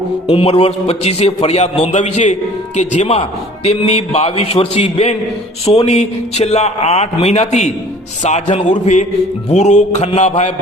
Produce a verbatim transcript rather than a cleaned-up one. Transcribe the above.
ઉંમર વર્ષ પચીસે ફરિયાદ નોંધાવી છે કે જેમાં તેમની બાવીસ વર્ષીય બેન સોની છેલ્લા આઠ મહિનાથી સાજન ઉર્ફે ભૂરો ખન્નાભાઈ.